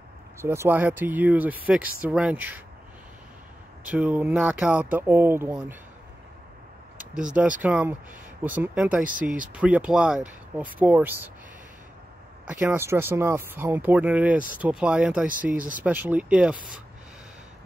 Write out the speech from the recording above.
So that's why I had to use a fixed wrench to knock out the old one. This does come with some anti-seize pre-applied. Of course, I cannot stress enough how important it is to apply anti-seize, especially if